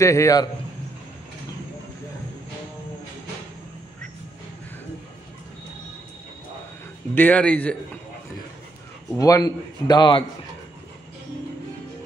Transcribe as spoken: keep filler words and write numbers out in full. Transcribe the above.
Here. There is one dog.